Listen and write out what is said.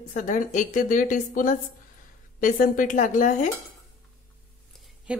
साधारण 1 ते 1.5 टीस्पूनच बेसन पीठ लागलं आहे. हे.